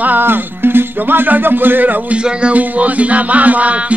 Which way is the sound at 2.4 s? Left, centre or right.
Right.